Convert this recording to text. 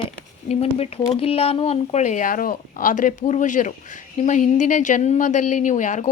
ನಿಮ್ಮನ್ನು ಬಿಟ್ಟು ಹೋಗಿಲ್ಲಾನು ಅಂದ್ಕೊಳ್ಳಿ ಯಾರೋ, ಆದರೆ ಪೂರ್ವಜರು ನಿಮ್ಮ ಹಿಂದಿನ ಜನ್ಮದಲ್ಲಿ ನೀವು ಯಾರಿಗೋ.